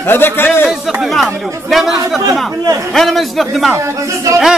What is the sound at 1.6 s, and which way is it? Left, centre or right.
Speech, centre.